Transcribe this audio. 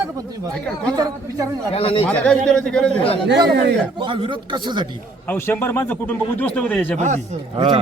मला काय विचारायची गरज आहे? हा विरोध कशासाठी? अहो, 100 माणसं कुटुंब उद्ध्वस्त होते याच्यामध्ये.